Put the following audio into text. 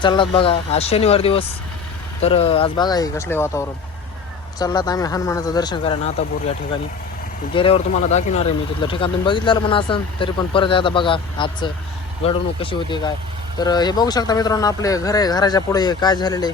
चाललात बघा, आज शनिवार दिवस, तर आज बघा हे कसले वातावरण. चाललात आम्ही हनुमानाचं दर्शन करायला नाथापूर या ठिकाणी. गेल्यावर तुम्हाला दाखवणार आहे मी तिथलं ठिकाण. तुम्ही बघितलेलं पण असन, तरी पण परत एकदा बघा आजचं घडवणूक कशी होती काय. तर हे बघू शकता मित्रांनो, आपले घर आहे, घराच्या पुढे काय झालेलं आहे.